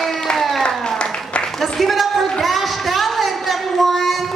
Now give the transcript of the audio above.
Yeah. Let's give it up for Dash Talent, everyone.